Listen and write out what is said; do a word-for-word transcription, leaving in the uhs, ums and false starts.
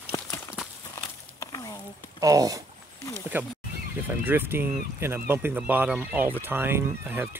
Oh, Oh, look how, if I'm drifting and I'm bumping the bottom all the time, I have